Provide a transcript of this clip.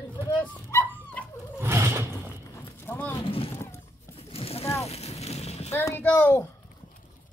Ready for this? Come on. Look out. There you go.